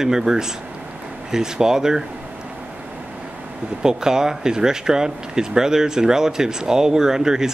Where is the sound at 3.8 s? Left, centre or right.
Centre.